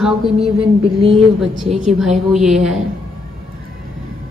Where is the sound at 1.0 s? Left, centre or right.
Right.